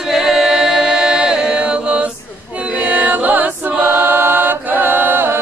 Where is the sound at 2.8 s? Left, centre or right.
Right.